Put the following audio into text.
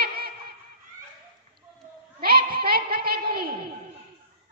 Next, third category.